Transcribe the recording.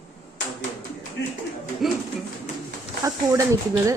ആ കൂടെ നിൽക്കുന്നത്.